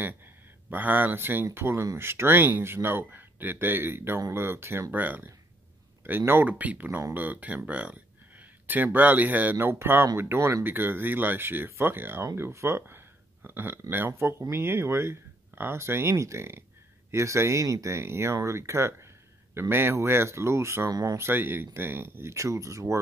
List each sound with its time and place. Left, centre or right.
0.7 s speech: right
20.9 s speech: right
21.2 s speech: right